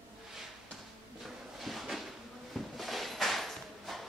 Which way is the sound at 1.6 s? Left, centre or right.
Centre.